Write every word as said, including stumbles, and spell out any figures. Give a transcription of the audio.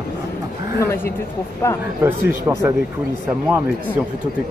Non, mais si tu trouves pas. Bah si, je pense à des coulisses à moi, mais qui sont plutôt tes.